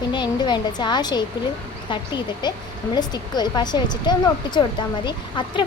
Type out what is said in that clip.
End വേണ്ട വെച്ചാൽ ആ ഷേപ്പിൽ കട്ട് ചെയ്തിട്ട് നമ്മൾ സ്റ്റിക്ക് പശ വെച്ചിട്ട് ഒന്ന് ഒട്ടിച്ചു കൊടുത്താൽ മതി. അത്ര.